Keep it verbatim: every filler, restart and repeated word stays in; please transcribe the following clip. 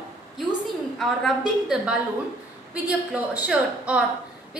Using or rubbing the balloon with your shirt or with